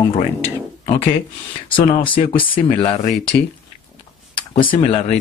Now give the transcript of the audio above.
Congruent. Okay, so now siye kwi-similarity.